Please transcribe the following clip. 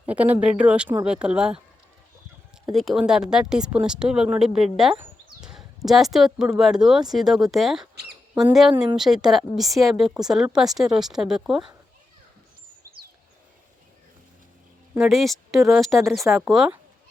ಯಾಕಂದರೆ bread roast ಮಾಡಬೇಕಲ್ವಾ, ಅದಕ್ಕೆ ಒಂದು ಅರ್ಧ ಟೀ ಸ್ಪೂನಷ್ಟು. ಇವಾಗ ನೋಡಿ, ಬ್ರೆಡ್ಡ ಜಾಸ್ತಿ ಹೊತ್ತು ಬಿಡಬಾರ್ದು, ಸೀದೋಗುತ್ತೆ. ಒಂದೇ ಒಂದು ನಿಮಿಷ ಈ ಥರ ಬಿಸಿ ಆಗಬೇಕು, ಸ್ವಲ್ಪ ಅಷ್ಟೇ ರೋಸ್ಟ್ ಆಗಬೇಕು. ನೋಡಿ, ಇಷ್ಟು ರೋಸ್ಟ್ ಆದರೆ ಸಾಕು.